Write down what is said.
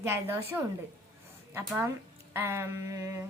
ജലദോഷമുണ്ട്. അപ്പം.